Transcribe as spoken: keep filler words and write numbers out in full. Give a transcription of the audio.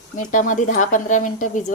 मिठामध्ये दहा पंधरा मिनटं भिजवा.